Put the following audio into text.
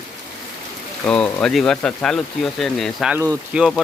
તો હજી વરસાદ ચાલુ જ થયો છે ને ચાલુ થયો.